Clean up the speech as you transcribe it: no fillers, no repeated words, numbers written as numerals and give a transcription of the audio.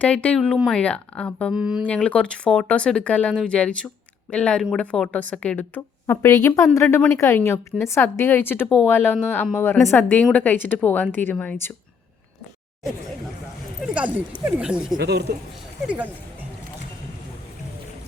ആയിട്ടേ ഉള്ളൂ മഴ. അപ്പം ഞങ്ങൾ കുറച്ച് ഫോട്ടോസ് എടുക്കാമല്ലോ എന്ന് വിചാരിച്ചു. എല്ലാവരും കൂടെ ഫോട്ടോസൊക്കെ എടുത്തു. അപ്പോഴേക്കും 12 മണി കഴിഞ്ഞു. പിന്നെ സദ്യ കഴിച്ചിട്ട് പോകാമല്ലോ എന്ന് അമ്മ പറഞ്ഞു. സദ്യയും കൂടെ കഴിച്ചിട്ട് പോകാൻ തീരുമാനിച്ചു.